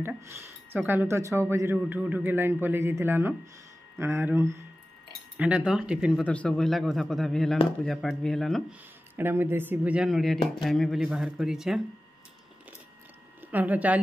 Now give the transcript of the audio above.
ଏଟା ସକାଲୁ ତ 6 ବଜେରୁ ଉଠୁ ଉଠୁକେ ଲାଇନ୍ ପଲେଇ ଯାଇଥିଲାନ। ଆରୁ ଏଟା ତ ଟିଫିନ୍ ପତର ସବୁ ହେଲା, ଗଧା ପଧା ବି ହେଲାନ, ପୂଜା ପାଠ ବି ହେଲାନ। ଏଟା ମୁଇଁ ଦେଶୀ ଭୁଜା ନଡ଼ିଆ ଟିକେ ଖାଇମି ବୋଲି ବାହାର କରିଛେଁ। ଆର୍ ଏଟା ଚାଲି।